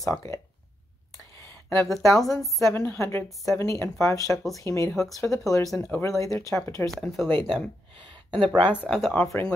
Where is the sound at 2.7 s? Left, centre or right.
Left.